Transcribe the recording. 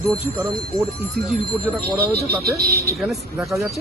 হচ্ছি, কারণ ওর ECG report যেটা করা হয়েছে তাতে এখানে দেখা যাচ্ছে।